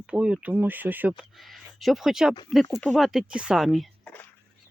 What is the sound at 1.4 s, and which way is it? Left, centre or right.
Speech, centre.